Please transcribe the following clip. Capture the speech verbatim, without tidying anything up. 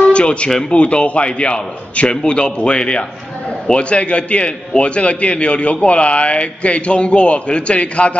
就全部都坏掉了，全部都不会亮。我这个电，我这个电流流过来可以通过，可是这里咔。